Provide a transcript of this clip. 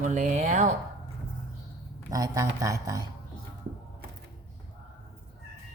หมดแล้ว ตายตายตายตาย